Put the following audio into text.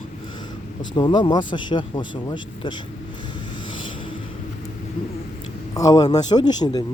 Основна маса ще, ось, бачите, теж. Але на сьогоднішній день.